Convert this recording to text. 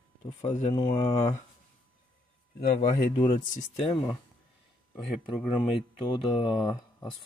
Tô fazendo uma varredura de sistema. Eu reprogramei todas as